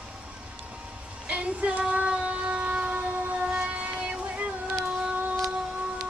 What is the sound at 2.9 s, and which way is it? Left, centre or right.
Train, right.